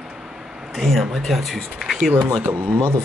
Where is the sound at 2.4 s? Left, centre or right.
Right.